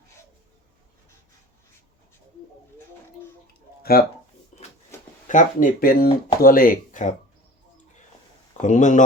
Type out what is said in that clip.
ครับ ครับ นี่เป็นตัวเลขครับ ของเมืองน